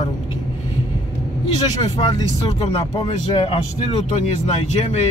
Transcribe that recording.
Warunki. I żeśmy wpadli z córką na pomysł, że aż tylu to nie znajdziemy.